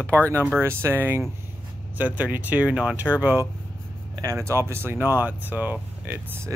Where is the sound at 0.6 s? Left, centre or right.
Right.